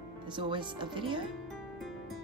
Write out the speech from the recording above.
There's always a video.